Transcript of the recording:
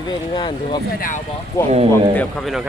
เวณงานถือว่ากว้างขวางเติบครับพี่น้องครับ